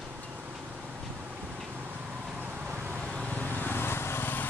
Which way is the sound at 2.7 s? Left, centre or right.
Right.